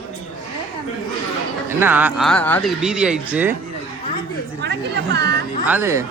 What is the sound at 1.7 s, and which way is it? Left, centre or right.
Speech, centre.